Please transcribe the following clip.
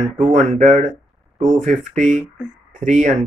200, 250, 300.